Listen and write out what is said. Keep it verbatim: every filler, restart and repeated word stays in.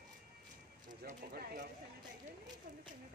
जाओ पकड़ के लाओ। सैनिटाइजर नहीं, सैनिटाइजर।